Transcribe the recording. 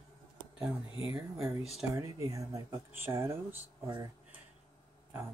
Down here where we started, you have my Book of Shadows, or